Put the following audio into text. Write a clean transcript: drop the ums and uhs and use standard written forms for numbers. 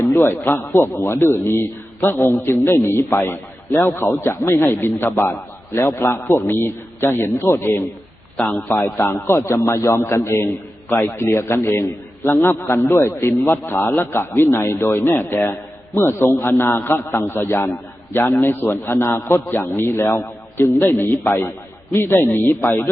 ด้วยพระพวกหัวดื้อนี้ พระองค์จึงได้หนีไป แล้วเขาจะไม่ให้บิณฑบาตแล้วพระพวกนี้จะเห็นโทษเอง ต่างฝ่ายต่างก็จะมายอมกันเอง ไกลเกลี่ยกันเอง ระงับกันด้วยตินวัฏฐาละกะวินัยโดยแน่แท้ เมื่อทรงอนาคตังสยานญาณในส่วนอนาคตอย่างนี้แล้ว จึงได้หนีไปมิได้หนีไปด้วย